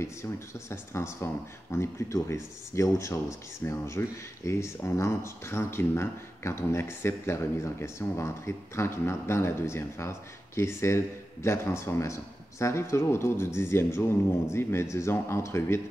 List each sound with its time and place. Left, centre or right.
0.0 s speech: left